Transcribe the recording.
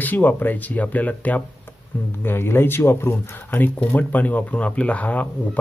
कशी वापरायची आपल्याला त्या इलायची वापरून आणि कोमट पाणी वापरून आपल्याला हा उपाय.